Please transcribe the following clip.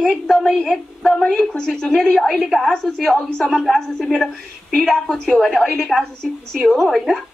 एकदमै एकदमै खुसी छु। मेरो यो अहिलेको आँसु चाहिँ, अघिसम्मको आँसु चाहिँ मेरो पीडाको थियो भने अहिलेको आँसु चाहिँ खुसी हो, होइन।